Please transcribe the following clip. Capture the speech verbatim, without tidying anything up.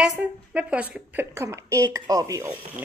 Kassen med påskepynt kommer ikke op i år.